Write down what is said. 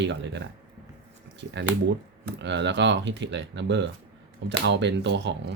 ก่อนเลยก็ได้ โอเคอันนี้ boost แล้วก็ hit เลย number ผมจะเอาเป็นตัวของ